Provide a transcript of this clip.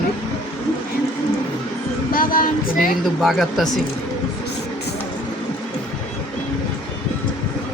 বাবা আনছে। এটি কিন্তু বাগাত্তা চিংড়ি।